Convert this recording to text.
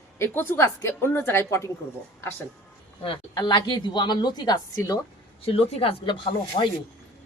এই কচু গাছকে অন্য জায়গায় পটিং করব। আসেন, হ্যাঁ, আর লাগিয়ে দিব। আমার লতি গাছ ছিল, সেই লতি গাছগুলো ভালো হয়নি।